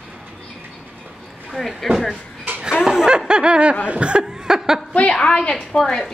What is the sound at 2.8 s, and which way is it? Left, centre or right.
Snicker, centre.